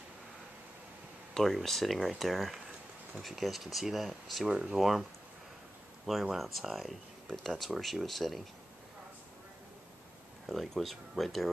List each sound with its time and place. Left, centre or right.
1.3 s speech: centre
4.5 s speech: centre
4.7 s speech: centre
6.3 s speech: centre
10.5 s speech: centre